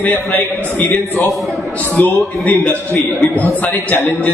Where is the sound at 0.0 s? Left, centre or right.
Left.